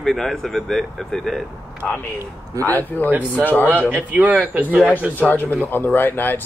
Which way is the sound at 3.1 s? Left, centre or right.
Right.